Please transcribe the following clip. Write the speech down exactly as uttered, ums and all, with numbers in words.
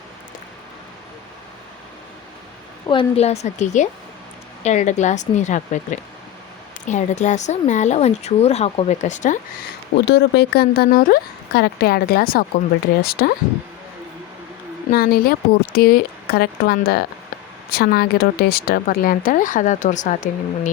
ಒಂದು ಗ್ಲಾಸ್ ಅಕ್ಕಿಗೆ ಎರಡು ಗ್ಲಾಸ್ ನೀರು ಹಾಕ್ಬೇಕು ರೀ. ಎರಡು ಗ್ಲಾಸ್ ಮ್ಯಾಲೆ ಒಂಚೂರು ಹಾಕೋಬೇಕಷ್ಟೆ. ಉದುರ್ಬೇಕಂತನೋರು ಕರೆಕ್ಟ್ ಎರಡು ಗ್ಲಾಸ್ ಹಾಕ್ಕೊಂಬಿಡ್ರಿ ಅಷ್ಟೆ. ನಾನಿಲ್ಲೇ ಪೂರ್ತಿ ಕರೆಕ್ಟ್ ಒಂದು ಚೆನ್ನಾಗಿರೋ ಟೇಸ್ಟ್ ಬರಲಿ ಅಂತೇಳಿ ಹದ ತೋರ್ಸಾತೀನಿ ನಿಮ್ಗೆ.